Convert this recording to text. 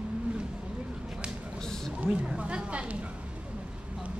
すごいね。確かに。